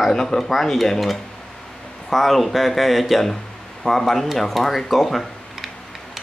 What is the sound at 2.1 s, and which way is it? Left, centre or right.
Speech, centre.